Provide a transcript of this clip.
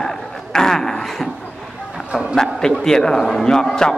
ដាក់តិចទៀតញាប់ចប់។